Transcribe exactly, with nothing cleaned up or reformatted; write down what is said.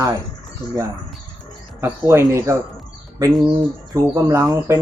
ทุกอย่าง ผักกล้วยนี่ก็เป็นชูกำลังเป็น